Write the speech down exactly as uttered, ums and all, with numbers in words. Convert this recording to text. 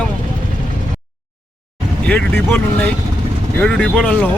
ఏడు డిపోలు ఉన్నాయి. ఏడు డిపోలలో.